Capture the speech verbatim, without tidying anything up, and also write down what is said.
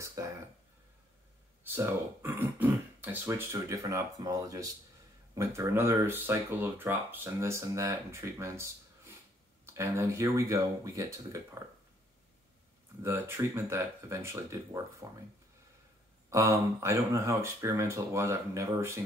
That. So I switched to a different ophthalmologist, went through another cycle of drops and this and that and treatments. And then here we go, we get to the good part. The treatment that eventually did work for me. Um, I don't know how experimental it was. I've never seen